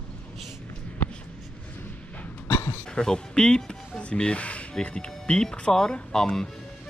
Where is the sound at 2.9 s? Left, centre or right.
Left.